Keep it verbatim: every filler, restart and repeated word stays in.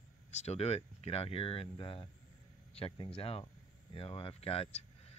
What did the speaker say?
Still do it. Get out here and uh, check things out. You know, I've got